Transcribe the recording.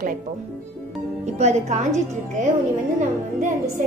இப்போ அது காஞ்சிட்டு இருக்கு. இனி வந்து நம்ம வந்து அந்த